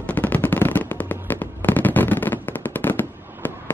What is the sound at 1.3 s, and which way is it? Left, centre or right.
Fireworks, left.